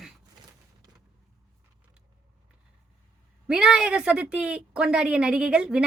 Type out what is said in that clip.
விநாயகர் சதுர்த்தி கொண்டாடிய நடிகைகள்.